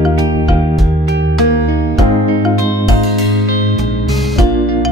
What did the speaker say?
(no speech)